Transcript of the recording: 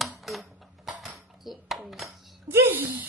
Get rich. Yes.